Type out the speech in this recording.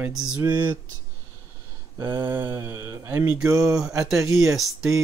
98, Amiga, Atari ST.